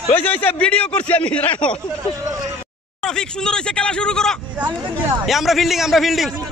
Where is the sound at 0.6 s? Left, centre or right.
Left.